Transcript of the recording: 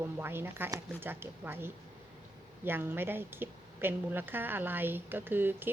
วมไว้นะคะแอดเบญจาเก็บไว้ ยังไม่ได้คิดเป็นมูลค่าอะไรก็คือคิด